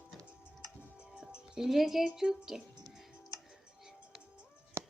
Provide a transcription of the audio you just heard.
Zincire gerek yok ki.